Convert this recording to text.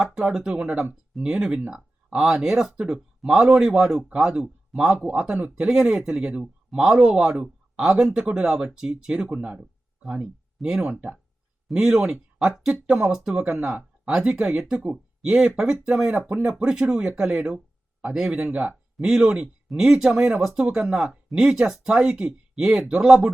మాట్లాడుతూ ఉండడం నేను విన్నా. ఆ నేరస్తుడు మాలోని వాడు కాదు, మాకు అతను తెలియనే తెలియదు, మాలో వాడు ఆగంతకుడులా వచ్చి చేరుకున్నాడు. కాని నేను అంట, మీలోని అత్యుత్తమ వస్తువు కన్నా అధిక ఎత్తుకు ఏ పవిత్రమైన పుణ్యపురుషుడు ఎక్కలేడు. అదేవిధంగా మీలోని నీచమైన వస్తువు కన్నా నీచ స్థాయికి ఏ దుర్లభుడు.